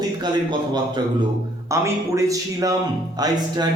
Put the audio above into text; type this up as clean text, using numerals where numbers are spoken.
অতীতকালের কথাবার্তাগুলো। আমি পড়েছিলাম, I study.